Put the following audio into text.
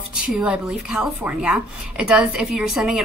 To, I believe, California. It does, if you're sending it